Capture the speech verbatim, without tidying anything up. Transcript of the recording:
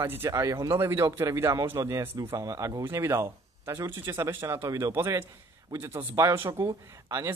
Nájdete aj jeho nové video, ktoré vydá možno dnes, dúfam, ak ho už nevydal. Takže určite sa bežte na to video pozrieť. Bude to z Bioshocku a